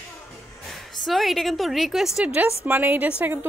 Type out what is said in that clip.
So এটা কিন্তু requested dress, মানে এই ড্রেসটা কিন্তু।